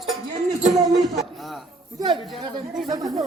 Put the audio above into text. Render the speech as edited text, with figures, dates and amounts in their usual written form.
यांनी सुद्धा 20.